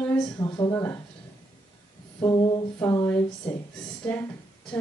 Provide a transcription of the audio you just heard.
Half on the left. 4, 5, 6, step, turn.